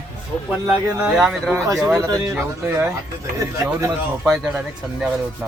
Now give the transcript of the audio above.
पण लागे ना. या मित्रांनो, जेवायला तर जेवतोय आहे. जेवून मग झोपायचं, डायरेक्ट संध्याकाळी उठणार.